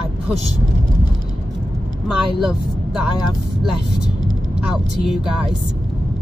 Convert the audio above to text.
I push my love that I have left out to you guys.